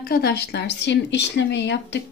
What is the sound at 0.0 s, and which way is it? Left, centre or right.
Speech, left.